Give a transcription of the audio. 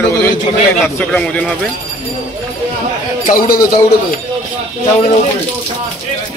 ওজন 600 থেকে 700 গ্রাম ওজন হবে। চাউটা দে, চাউটা দে, চাউটার উপরে।